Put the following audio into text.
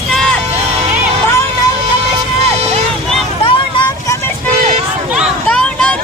Down, down, commissioner! Down, down, commissioner! Down, down.